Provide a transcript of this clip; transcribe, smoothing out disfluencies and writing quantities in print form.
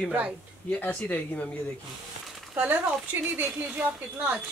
Right, ये ऐसी रहेगी मैम, ये देखिए कलर ऑप्शन ही देख लीजिए आप कितना अच्छा।